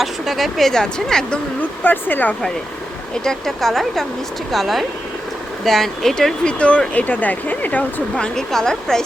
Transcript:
500 টাকায় পেয়ে যাচ্ছেন একদম লুটপাট সেল অফারে। এটা একটা কালার, এটা মিষ্টি কালার। দেন এটার ভিতর এটা দেখেন, এটা হচ্ছে ভাঙ্গি কালার, প্রাইস।